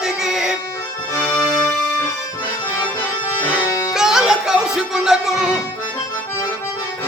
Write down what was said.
కాల కౌశికునకు.